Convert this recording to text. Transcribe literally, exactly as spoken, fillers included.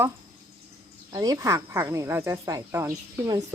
อันนี้ผักผักเนี่ยเราจะใส่ตอนที่มัน